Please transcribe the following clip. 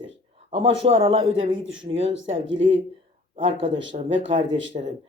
Ama şu aralar ödemeyi düşünüyor sevgili arkadaşlarım ve kardeşlerim.